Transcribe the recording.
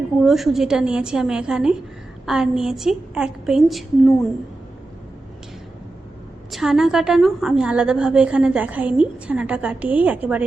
গুঁড়ো সুজিটা নিয়েছি আমি এখানে, আর নিয়েছি 1 পিঞ্চ নুন। ছানা কাটানো আমি আলাদাভাবে এখানে দেখাইনি, ছানাটা কাটিয়েই একেবারে।